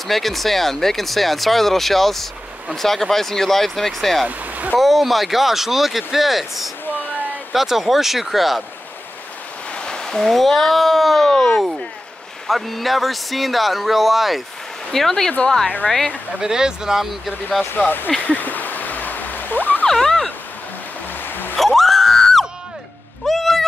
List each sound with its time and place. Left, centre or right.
0.0 s speech: centre
4.4 s speech: right
4.7 s speech: centre
9.8 s a sound: centre
10.2 s speech: centre
14.9 s speech: centre
16.3 s speech: centre
17.7 s speech: left
18.2 s a sound: left
19.9 s a sound: centre
21.2 s a sound: left
21.5 s screaming: centre
23.2 s cat: centre